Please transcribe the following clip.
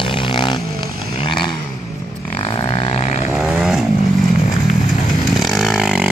(no speech)